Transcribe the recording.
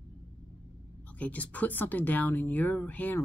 Okay, just put something down in your handwriting.